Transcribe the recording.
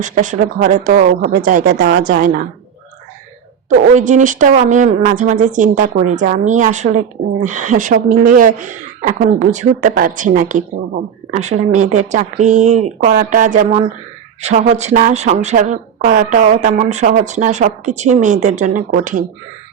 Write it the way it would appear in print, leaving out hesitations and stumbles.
আসলে ঘরে তো ওভাবে জায়গা দেওয়া যায় না। তো ওই জিনিসটাও আমি মাঝে মাঝে চিন্তা করি যে আমি আসলে সব মিলিয়ে এখন বুঝে উঠতে পারছি না কি করব। আসলে মেয়েদের চাকরি করাটা যেমন সহজ না, সংসার করাটাও তেমন সহজ না, সবকিছুই মেয়েদের জন্য কঠিন।